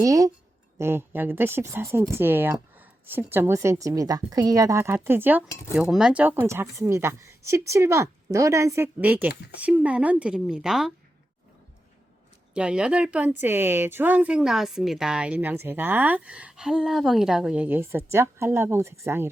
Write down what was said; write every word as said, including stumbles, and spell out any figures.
네, 여기도 십사 센티미터예요. 십 점 오 센티미터입니다. 크기가 다 같으죠? 요것만 조금 작습니다. 십칠 번 노란색 네 개 십만 원 드립니다. 열여덟 번째 주황색 나왔습니다. 일명 제가 한라봉이라고 얘기했었죠. 한라봉 색상이라고.